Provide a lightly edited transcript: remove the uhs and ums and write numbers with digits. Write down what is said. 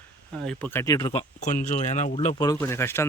இப்போ கட்டிகிட்ருக்கோம் கொஞ்சம். ஏன்னா உள்ளே போகிறது கொஞ்சம் கஷ்டம்.